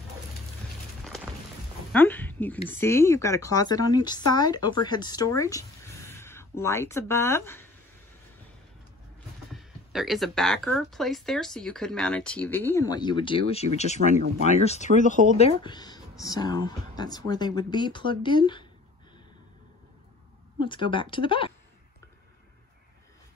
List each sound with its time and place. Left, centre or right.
1.0 s music: centre
1.9 s speech: centre
9.5 s speech: centre
20.6 s speech: centre